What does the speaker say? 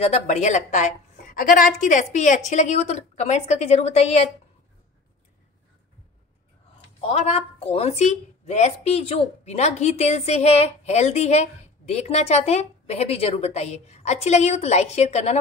ज़्यादा बढ़िया लगता है। अगर आज की रेसिपी ये अच्छी लगी हो तो कमेंट्स करके ज़रूर बताइए। और आप कौन सी रेसिपी जो बिना घी तेल से है, हेल्दी है, देखना चाहते हैं, वह भी ज़रूर बताइए। अच्छी लगी हो तो लाइक शेयर करना ना।